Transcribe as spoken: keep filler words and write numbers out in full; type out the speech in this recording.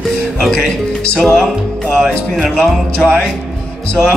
Okay, so um, uh, it's been a long drive. So I'm.